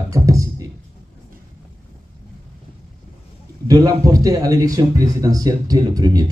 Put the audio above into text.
Capacité de l'emporter à l'élection présidentielle dès le premier.